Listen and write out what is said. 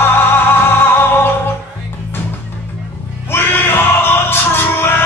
We are the true.